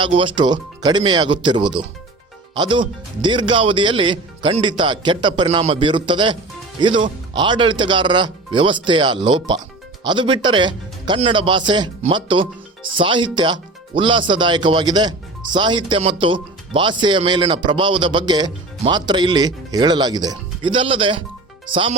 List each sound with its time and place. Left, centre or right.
0.0 s speech: centre